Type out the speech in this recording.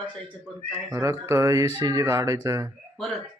बसायचं पण काय? रक्त ECG काढायचं. परत.